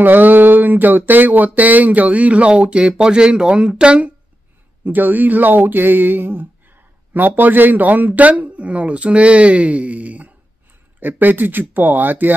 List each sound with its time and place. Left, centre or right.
0.0 s speech: right
4.8 s speech: right